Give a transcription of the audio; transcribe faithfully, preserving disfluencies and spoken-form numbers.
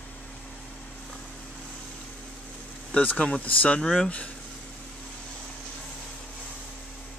Does come with the sunroof.